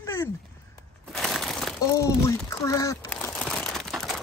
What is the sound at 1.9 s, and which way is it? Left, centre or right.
Crumpling, centre.